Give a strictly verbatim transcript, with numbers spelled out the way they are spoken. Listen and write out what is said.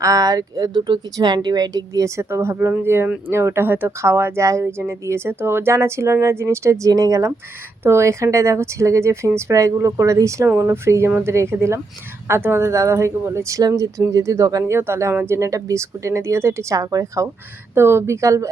আর দুটো কিছু অ্যান্টিবায়োটিক দিয়েছে। তো ভাবলাম যে ওটা হয়তো খাওয়া যায়, ওই জন্য দিয়েছে। তো জানা ছিল না জিনিসটা, জেনে গেলাম। তো এখানটায় দেখো ছেলেকে যে ফ্রেঞ্চ ফ্রাইগুলো করে দিয়েছিলাম ওগুলো ফ্রিজের মধ্যে রেখে দিলাম। আর তোমাদের দাদাভাইকে বলেছিলাম যে তুমি যদি দোকানে যাও তাহলে আমার জন্য একটা বিস্কুট এনে দিও তো, একটু চা করে খাবো। তো বিকাল।